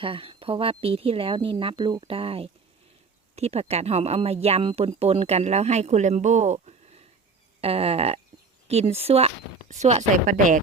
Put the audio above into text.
ค่ะ เพราะว่าปีที่แล้วนี่นับลูกได้ ที่ผักกาดหอมเอามายำปนๆกันแล้วให้คุณเลมโบ้ กินซั่วซั่วใส่ปลาแดก